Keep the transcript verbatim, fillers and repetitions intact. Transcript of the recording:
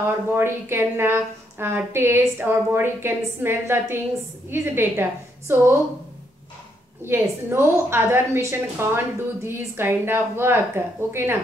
Our body can uh, uh, taste, our body can smell the things, isn't it? So yes, no other machine can't do these kind of work. Okay na?